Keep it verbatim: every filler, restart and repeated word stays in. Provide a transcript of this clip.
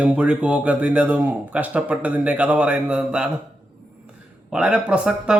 പുഴുക്കുമൊക്കെ തിന്നതും കഷ്ടപ്പെട്ടതിന്റെ കഥ പറയുന്നത് എന്താണ്? വളരെ പ്രസക്തം.